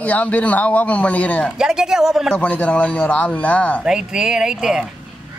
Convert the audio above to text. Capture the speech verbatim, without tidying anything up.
என் பேரு நான் ஓபன் பண்ணிக்கிறேன். எனக்கு கேட்க ஓபன் பண்ண பண்ணி தராங்களா நீ ஒரு ஆளுண்ணா? Right right.